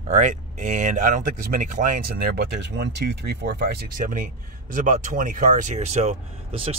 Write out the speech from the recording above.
All right, and I don't think there's many clients in there, but there's 1, 2, 3, 4, 5, 6, 7, 8. There's about 20 cars here, so this looks